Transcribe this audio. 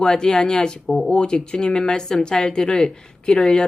요구하지 아니하시고 오직 주님의 말씀 잘 들을 귀를.